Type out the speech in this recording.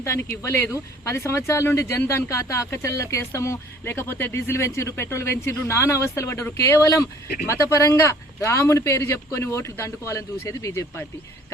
దానికి ఇవ్వలేదు. 10 సంవత్సరాల నుండి జన్ధన్ ఖాతా అక్క చెల్లెలకేస్తాము, లేకపోతే డీజిల్ పెంచిండ్రు, పెట్రోల్ పెంచిండ్రు, నానా అవస్థలు పడ్డారు. కేవలం మతపరంగా రాముని పేరు చెప్పుకొని ఓట్లు దండుకోవాలని చూసేది బీజేపీ పార్టీ.